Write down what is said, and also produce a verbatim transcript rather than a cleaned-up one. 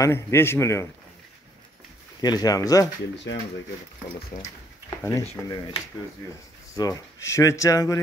Qani besh million. Kelishamiz a? Kelishamiz aka, xudo xohlasa. Qani? Besh million ishni o'zi yo'q. Zo'r. Shvedchani ko'ring.